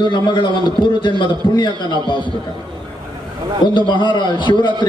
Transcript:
ನಮ್ಮಗಳ ಒಂದು ಪೂರ್ವಜನ್ಮದ ಪುಣ್ಯ ಅಂತ ನಾವು ಭಾವಿಸ್ಬೇಕಾಗುತ್ತೆ. ಒಂದು ಶಿವರಾತ್ರಿ.